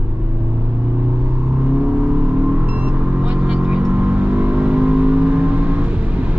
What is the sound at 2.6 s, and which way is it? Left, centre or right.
Vehicle, right.